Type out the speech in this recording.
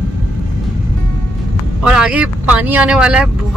और आगे पानी आने वाला है। बहुत।